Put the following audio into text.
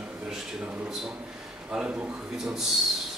wreszcie nawrócą, ale Bóg, widząc,